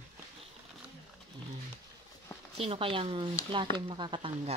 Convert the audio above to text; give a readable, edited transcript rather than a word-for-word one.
Ayan. Sino kayang lucky makakatanggap?